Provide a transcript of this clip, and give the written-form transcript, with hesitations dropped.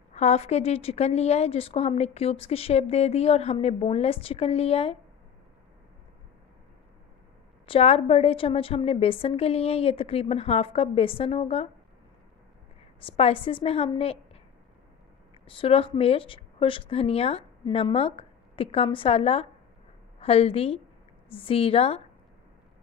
Half KG chicken लिया है जिसको हमने क्यूब्स की शेप दे दी और हमने बोनलेस चिकन लिया है। 4 बड़े चम्मच हमने बेसन के लिए हैं, ये तकरीबन हाफ कप बेसन होगा। स्पाइसेस में हमने सुरख मिर्च, खुश्क धनिया, नमक, टिक्का मसाला, हल्दी, ज़ीरा।